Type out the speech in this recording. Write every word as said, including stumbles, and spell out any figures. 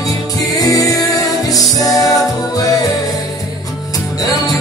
You give yourself away. And you